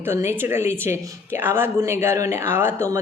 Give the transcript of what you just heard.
તો નેચરલી છે કે આવા ગુનેગારોને આવા તોમત.